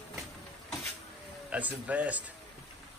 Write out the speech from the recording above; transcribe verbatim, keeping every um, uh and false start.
That's the best.